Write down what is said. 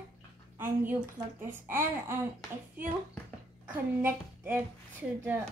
And you plug this in, and if you connect it to the